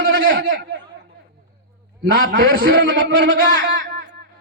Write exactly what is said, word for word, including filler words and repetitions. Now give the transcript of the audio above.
ನನಗೆ. ನಾ ತೋರ್ಸಿದ್ರ ನಮ್ಮಪ್ಪನ ಮಗ.